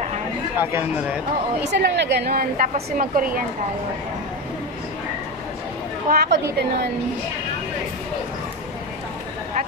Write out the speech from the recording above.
Ah, ganun na rin? Oo, isa lang na ganun. Tapos yung mag-Korean tayo. Kuha ako dito nun. At